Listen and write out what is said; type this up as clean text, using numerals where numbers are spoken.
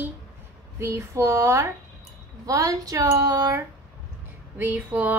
V for vulture. V for